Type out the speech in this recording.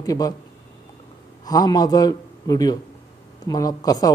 की बात. हा माझा व्हिडिओ तुम्हाला कसा